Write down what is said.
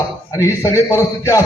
आणि ही सगळी परिस्थिती.